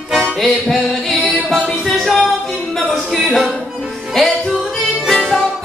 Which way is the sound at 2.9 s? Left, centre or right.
Centre.